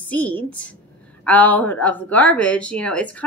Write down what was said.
Out of the garbage, you know, it's